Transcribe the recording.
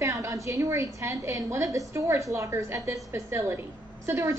Found on January 10th in one of the storage lockers at this facility. So there were